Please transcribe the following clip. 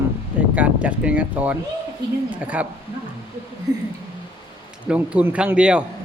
ในการจัดการเรียนการสอน นะครับ ลงทุนครั้งเดียว